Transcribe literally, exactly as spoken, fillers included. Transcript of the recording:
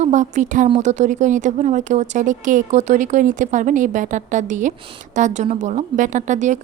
বা পিঠার মতো তৈরি করে নিতে পারবেন, আবার কেউ চাইলে কেকও তৈরি করে নিতে পারবেন এই ব্যাটারটা দিয়ে। তার জন্য বললাম ব্যাটারটা দিয়ে।